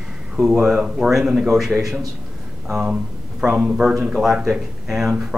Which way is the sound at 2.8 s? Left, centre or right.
Right.